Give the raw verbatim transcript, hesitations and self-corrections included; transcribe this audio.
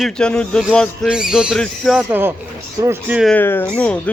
Тягнуть до двадцять, до тридцять п'ятого, трошки, ну,